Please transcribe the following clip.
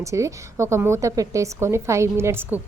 మంచిది. ఒక మూత పెట్టేసుకొని 5 మినిట్స్ కుక్.